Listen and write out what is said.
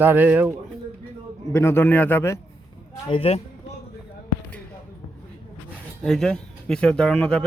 দাঁড়িয়েও বিনোদন নেওয়া যাবে। এই যে পিছিয়ে দাঁড়ানো যাবে।